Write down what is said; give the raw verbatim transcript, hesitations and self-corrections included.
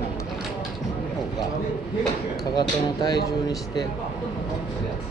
その方がかかとの体重にして。